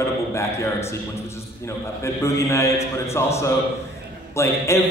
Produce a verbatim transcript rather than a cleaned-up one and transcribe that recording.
Incredible backyard sequence, which is, you know, a bit Boogie Nights, but it's also like every.